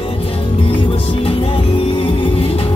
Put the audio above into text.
たりはしない。